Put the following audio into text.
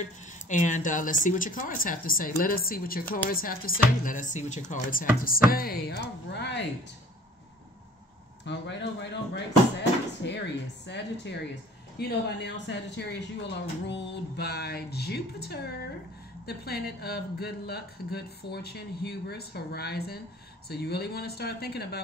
And let's see what your cards have to say. Let us see what your cards have to say. Let us see what your cards have to say. All right. All right, all right, all right. Sagittarius, Sagittarius. You know by now, Sagittarius, you all are ruled by Jupiter, the planet of good luck, good fortune, hubris, horizon. So you really want to start thinking about